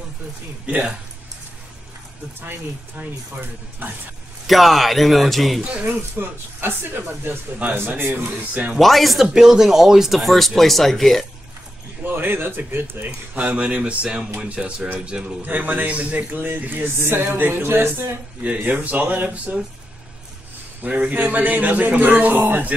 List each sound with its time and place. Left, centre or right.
0.7 s speech: right
4.5 s speech: centre
5.6 s speech: centre
5.9 s speech: right
8.3 s speech: right
8.7 s speech: centre
12.0 s speech: right
13.5 s speech: centre
15.4 s speech: right
17.0 s speech: right
18.4 s speech: right
20.8 s speech: right